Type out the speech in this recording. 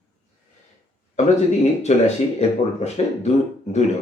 আমরা যদি চলে আসি এরপর প্রশ্নে 2 নং।